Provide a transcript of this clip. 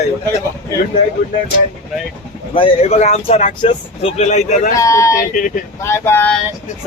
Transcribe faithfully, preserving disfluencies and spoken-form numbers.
Good night, good night, bye bye. हे बघा, आमचा राक्षस झोपलेला इथे. Bye bye.